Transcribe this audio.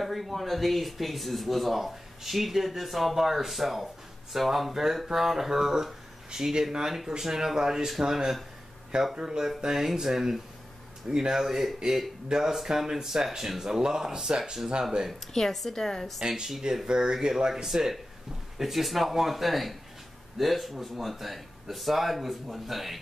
Every one of these pieces was off. She did this all by herself. So I'm very proud of her. She did 90% of it. I just kind of helped her lift things, and you know, it does come in sections. A lot of sections, huh, babe? Yes, it does. And she did very good. Like I said, it's just not one thing. This was one thing. The side was one thing.